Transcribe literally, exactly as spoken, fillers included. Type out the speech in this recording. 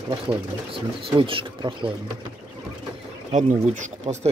Прохладнее, с вытяжкой прохладнее. Одну вытяжку поставить.